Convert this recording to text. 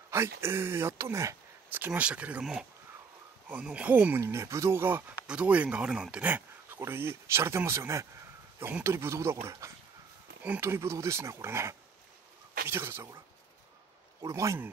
はい、やっとね着きましたけれども、ホームにね、ぶどう園があるなんてね、これ洒落てますよね。いや、本当にぶどうだ、これ。本当にぶどうですね、これね。見てください、これ。これワイン。